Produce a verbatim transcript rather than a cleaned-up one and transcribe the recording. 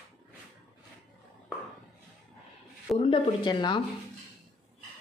உருண்டை பிடிச்சிடலாம்.